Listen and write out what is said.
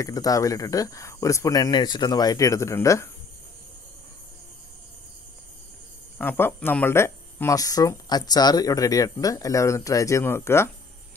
താവയിലിട്ടിട്ട് ഒരു സ്പൂൺ എണ്ണ ഒഴിച്ചിട്ടൊന്ന് വഴറ്റിയെടുത്തിട്ടുണ്ട്. അപ്പം നമ്മളുടെ മഷ്റൂം അച്ചാർ ഇവിടെ റെഡി ആയിട്ടുണ്ട്. എല്ലാവരും ഒന്ന് ട്രൈ ചെയ്ത് നോക്കുക.